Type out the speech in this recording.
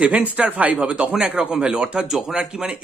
7 star 5 হবে তখন একরকম ভ্যালু। অর্থাৎ যখন আর কি মানে।